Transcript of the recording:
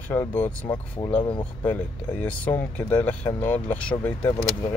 כלל בעוצמה כפולה ומוכפלת. היישום: כדאי לכם מאוד לחשוב היטב על הדברים.